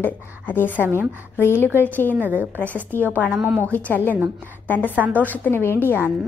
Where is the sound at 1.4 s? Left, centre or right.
Left.